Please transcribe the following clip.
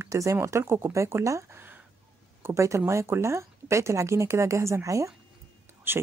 زي ما قلت لكم كوباية كلها، كوباية المية كلها. بقت العجينة كده جاهزة معايا.